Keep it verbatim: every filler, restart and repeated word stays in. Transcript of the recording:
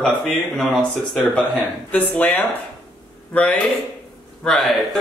Puffy, but no one else sits there but him. This lamp, right? Right.